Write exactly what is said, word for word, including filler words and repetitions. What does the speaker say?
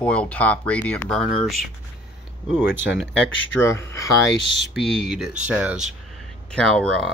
Foil top radiant burners. Ooh, it's an extra high speed, it says, Calrod.